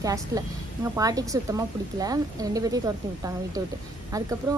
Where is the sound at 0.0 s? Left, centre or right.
Centre.